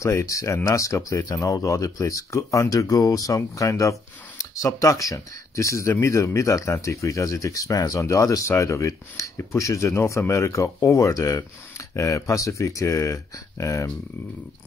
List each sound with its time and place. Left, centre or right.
0.0 s speech: left